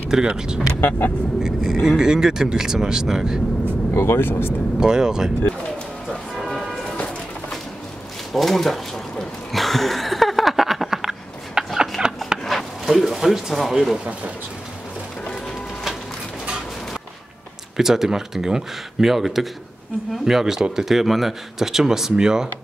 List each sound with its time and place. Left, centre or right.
0.1 s speech: centre
0.7 s speech: left
1.4 s speech: centre
3.9 s speech: left
4.7 s speech: centre
6.3 s music: centre
8.3 s speech: centre
9.5 s a sound: centre
13.9 s speech: right
17.7 s speech: centre